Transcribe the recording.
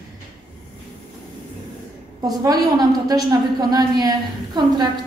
Pozwoliło nam to też na wykonanie kontraktu.